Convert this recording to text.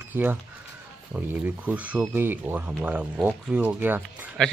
किया और ये भी खुश हो गई और हमारा वॉक भी हो गया।